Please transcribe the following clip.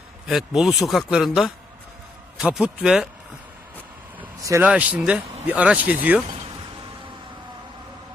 Evet, Bolu sokaklarında taput ve sela eşliğinde bir araç geziyor.